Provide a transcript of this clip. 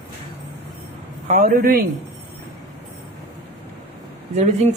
How are you doing? Is everything